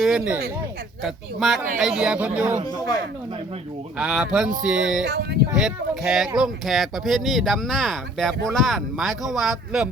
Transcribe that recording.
อื่นนี่ก็มักไอเดียเพิ่นอยู่ เพิ่นสิเฮ็ดแขกลงแขกประเภทนี้ดำหน้าแบบโบราณหมายความว่าเริ่ม